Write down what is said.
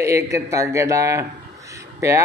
एक तगड़ा।